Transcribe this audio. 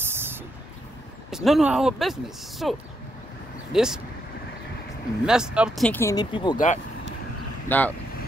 It's none of our business. So this messed up thinking the people got now.